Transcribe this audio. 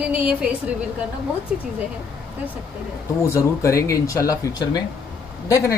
नहीं है face reveal करना, बहुत सी चीजें हैं, कर सकते हैं। तो वो ज़रूर करेंगे इंशाल्लाह फ्यूचर में डेफिनेटली।